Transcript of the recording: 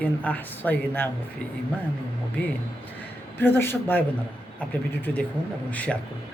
আহসাইনাহু ফি ইমামিন মুবিন। প্রিয় দর্শক ভাই বোনেরা, আপনি ভিডিওটি দেখুন এবং শেয়ার করুন।